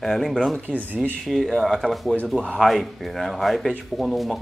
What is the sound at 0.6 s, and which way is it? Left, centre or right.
Speech, right.